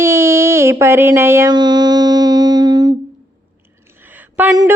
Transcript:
పరిణయం. పండు.